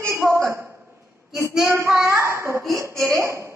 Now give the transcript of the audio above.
होकर। किसने उठाया? तो कि तेरे।